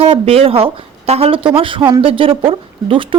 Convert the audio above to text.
বের হও তাহলে তোমার সৌন্দর্যের ওপর দুষ্টু।